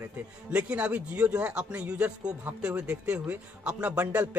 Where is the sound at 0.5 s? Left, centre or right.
Centre.